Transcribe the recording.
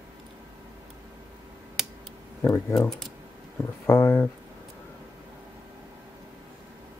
There we go. Number 5.